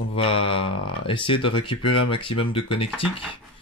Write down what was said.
On va essayer de récupérer un maximum de connectiques.